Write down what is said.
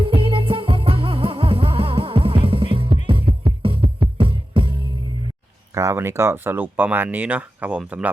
ครับวันนี้ก็สรุปประมาณนี้เนาะครับผมสำหรับ